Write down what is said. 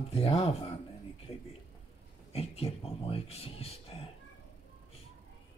Planteaban en escribir, el tiempo no existe.